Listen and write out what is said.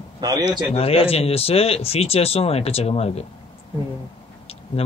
நிறைய சேஞ்சஸ், நிறைய சேஞ்சஸ், ஃபீச்சர்ஸும் எக்கச்சக்கமாக இருக்குது. இந்த.